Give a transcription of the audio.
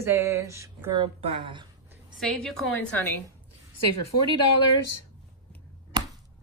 Ash, girl, bye. Save your coins, honey. Save your $40.